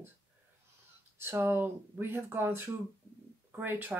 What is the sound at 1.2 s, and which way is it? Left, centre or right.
Speech, right.